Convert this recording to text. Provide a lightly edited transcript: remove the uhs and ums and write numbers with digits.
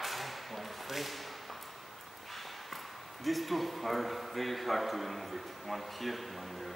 One free. These two are very hard to remove it. One here, one there.